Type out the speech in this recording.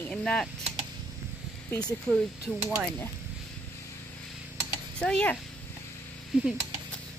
And not be secluded to one. So yeah.